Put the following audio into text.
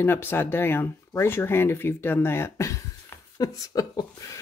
Upside down. Raise your hand if you've done that. So.